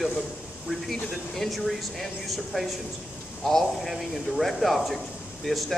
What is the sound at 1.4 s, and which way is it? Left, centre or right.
Speech, centre.